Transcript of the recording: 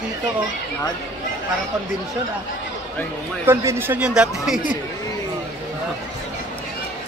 Dito oh. Parang convention ah. Ay, oo nga eh. Convention yung dati.